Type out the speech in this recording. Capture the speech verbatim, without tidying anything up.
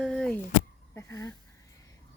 ยนะคะ